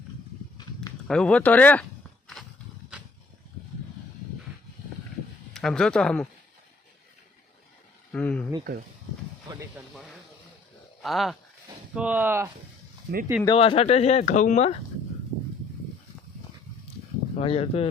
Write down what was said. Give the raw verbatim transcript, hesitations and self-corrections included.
હવે ઊભો તો રે, આમ જોતો આમ. હમ નીકળ. આ તો નીતિન દવા છાંટે છે ઘઉંમાં. અહીંયા તો.